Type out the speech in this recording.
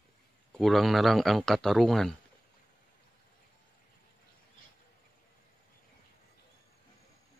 Kulang na lang ang katarungan.